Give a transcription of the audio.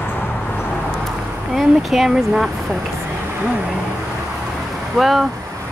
And the camera's not focusing. All right. Well,